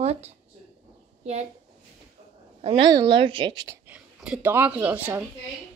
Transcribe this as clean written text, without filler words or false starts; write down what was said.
What? Yet. I'm not allergic to dogs or something.